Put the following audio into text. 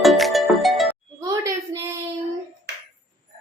Good evening.